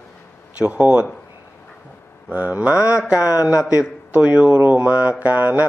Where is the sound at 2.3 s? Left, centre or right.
Right.